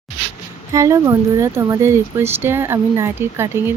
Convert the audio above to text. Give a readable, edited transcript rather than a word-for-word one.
Hello বন্ধুরা, তোমাদের রিকোয়েস্টে আমি নাইটির কাটিংয়ের।